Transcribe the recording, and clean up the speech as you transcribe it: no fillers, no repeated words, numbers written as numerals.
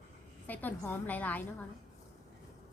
ใส่ต้นหอมหลายๆเนาะค่ะเนาะ